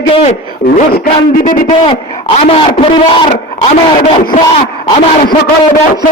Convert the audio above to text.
লোকসান দিতে দিতে আমার পরিবার, আমার ব্যবসা, আমার সকল ব্যবসা।